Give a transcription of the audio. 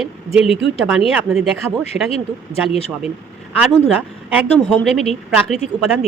যে লিকুইডটা বানিয়ে আপনাদের দেখাবো সেটা কিন্তু জ্বালিয়ে শোয়াবেন। আর বন্ধুরা, একদম হোম রেমেডি প্রাকৃতিক উপাদান দিয়ে।